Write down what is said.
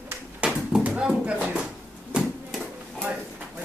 Bravo, Katrin.